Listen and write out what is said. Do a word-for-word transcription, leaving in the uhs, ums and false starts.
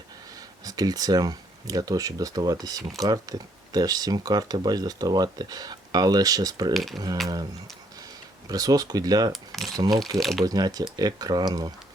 З кільцем для того, щоб доставати сім-карти. Теж сім-карти, бач, доставати, але ще з при, е, присоскою для установки або зняття екрану.